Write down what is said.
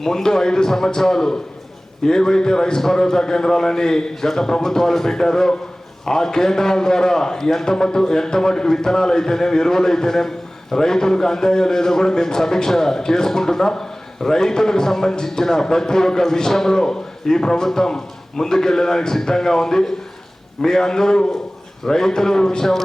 ముందు 5 సంవత్సరాలు ఏవైతే రైతు భరోసా కేంద్రాలని గత ప్రభుత్వాలు పెట్టారో ఆ కేంద్రాల ద్వారా ఎంత మటుకు విత్తనాలు అయితేనేం, ఎరువులు అయితేనేం రైతులకు అందాయో లేదో కూడా మేము సమీక్ష చేసుకుంటున్నాం. రైతులకు సంబంధించిన ప్రతి ఒక్క విషయంలో ఈ ప్రభుత్వం ముందుకెళ్ళడానికి సిద్ధంగా ఉంది. మీ అందరూ రైతుల విషయంలో.